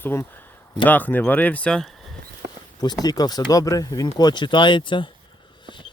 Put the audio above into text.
Дах не варився, постікав, все добре, він код читається.